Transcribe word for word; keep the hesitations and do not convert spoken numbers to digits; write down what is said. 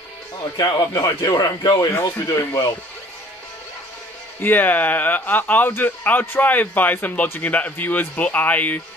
Oh, I can't. I have no idea where I'm going. I must be doing well. Yeah, I, I'll do, I'll try and find some logic in that, viewers, but I.